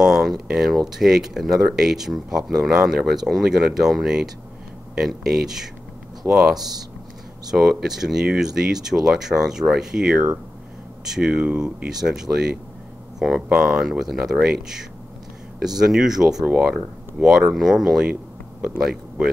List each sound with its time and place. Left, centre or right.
0.0 s speech: centre
11.1 s speech: centre
15.6 s speech: centre
16.4 s speech: centre
16.7 s speech: centre